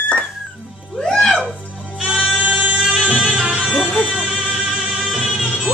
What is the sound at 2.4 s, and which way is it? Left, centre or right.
Music, right.